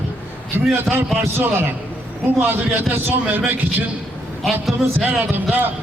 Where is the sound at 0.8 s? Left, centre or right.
Right.